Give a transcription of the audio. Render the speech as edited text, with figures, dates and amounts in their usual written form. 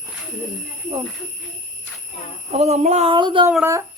അപ്പോൾ നമ്മളാളിതാ അവിടെ.